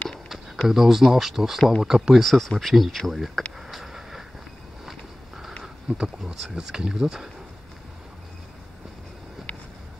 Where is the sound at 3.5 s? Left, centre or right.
Centre.